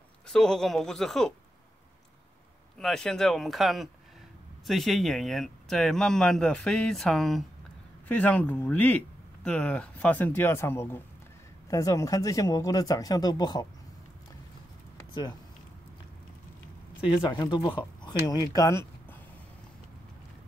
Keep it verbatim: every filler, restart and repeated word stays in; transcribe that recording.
收获过蘑菇之后，那现在我们看这些眼眼在慢慢的非常非常努力的发生第二茬蘑菇，但是我们看这些蘑菇的长相都不好，这这些长相都不好，很容易干。